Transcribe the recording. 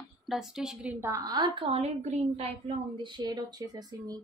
Dustish green, dark olive green టైప్లో ఉంది shade వచ్చేసేసి మీకు.